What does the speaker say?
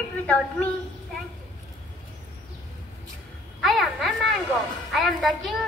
Without me. Thank you. I am a mango. I am the king.